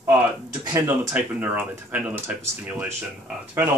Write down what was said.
depend on the type of neuron, they depend on the type of stimulation, depend on